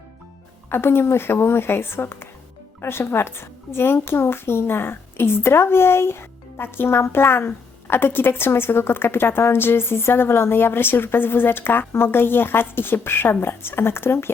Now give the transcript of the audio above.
Albo nie mychę, bo mycha jest słodka. Proszę bardzo. Dzięki, Mufina. I zdrowiej! Taki mam plan. A ty, Kitek, trzymaj swojego kotka pirata. Mam nadzieję, że jesteś zadowolony. Ja wreszcie już bez wózeczka mogę jechać i się przebrać. A na którym